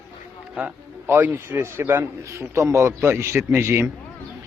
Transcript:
Ha? Aynı süreçte ben Sultan Balık'ta işletmeciyim.